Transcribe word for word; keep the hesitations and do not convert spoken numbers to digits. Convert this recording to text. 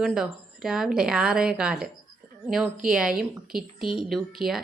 കണ്ടോ, രാവിലെ ആറേ കാല്. നോക്കിയായും കിറ്റി, ലൂക്കിയ.